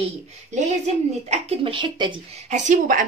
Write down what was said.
لازم نتأكد من الحتة دي. هسيبه بقى.